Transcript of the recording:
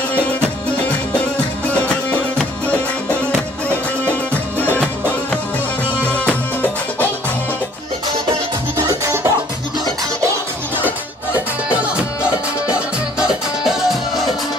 (no speech)